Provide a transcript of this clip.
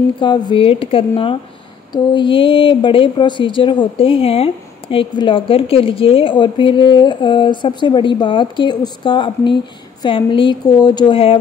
का वेट करना, तो ये बड़े प्रोसीजर होते हैं एक व्लॉगर के लिए। और फिर सबसे बड़ी बात कि उसका अपनी फैमिली को जो है।